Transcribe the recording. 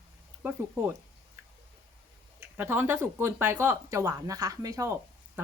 ว่าสุกโพด กระท้อนถ้าสุกเกินไปก็จะหวานนะคะ ไม่ชอบ